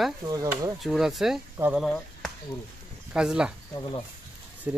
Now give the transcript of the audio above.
চুর আছে, কাজলা। কাজলা। কাজলা।